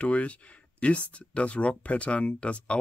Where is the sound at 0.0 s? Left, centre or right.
Left.